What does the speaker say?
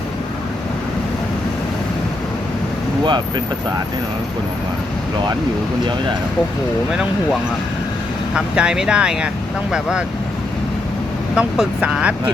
รู้ว่าเป็นประสาทแน่นอนคนออกมาหลอนอยู่คนเดียวไม่ได้หรอก โอ้โห ไม่ต้องห่วงอ่ะทำใจไม่ได้ไง ต้องแบบว่า ต้องปรึกษาจิต